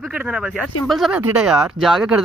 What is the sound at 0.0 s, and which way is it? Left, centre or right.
Speech, centre.